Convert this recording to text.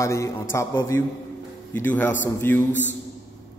On top of you, you do have some views.